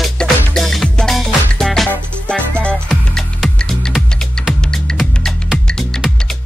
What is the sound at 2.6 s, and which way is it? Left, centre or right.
Music, centre.